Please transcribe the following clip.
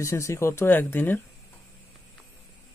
Efficiency কত একদিনের?